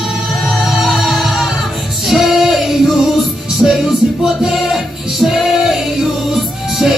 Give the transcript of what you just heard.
Cheios, cheios de poder, cheios, cheios.